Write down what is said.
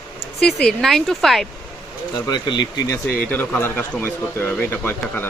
সিসির 9 to 5। তারপর একটা লিপটিন আছে, এটারও কালার কাস্টমাইজ করতে পারবে, এটা কয়েকটা কালার।